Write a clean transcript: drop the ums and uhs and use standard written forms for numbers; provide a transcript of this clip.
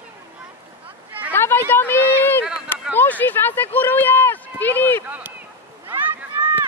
Dawaj, Domin! Musisz, asekurujesz! Filip!